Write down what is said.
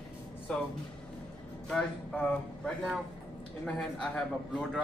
So guys, right now in my hand I have a blow dry.